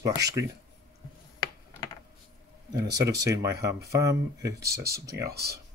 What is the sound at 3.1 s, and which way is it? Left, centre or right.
Speech, centre.